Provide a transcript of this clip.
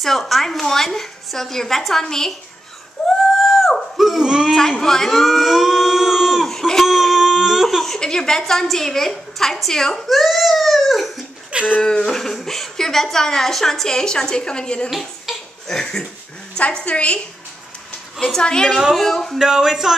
So I'm 1, so if your bet's on me, woo! Type 1. If your bet's on David, type 2. Boo. If your bet's on Shantae, Shantae, come and get in this. Type 3. It's on Annie. No, no, it's on.